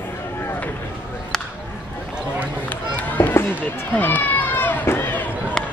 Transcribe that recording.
I need a ton.